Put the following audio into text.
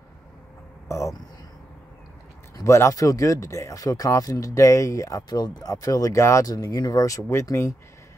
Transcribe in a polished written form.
But I feel good today. I feel confident today. I feel the gods and the universe are with me.